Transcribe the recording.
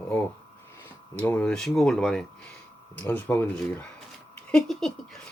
너무 요새 신곡을 많이 연습하고 있는 중이라.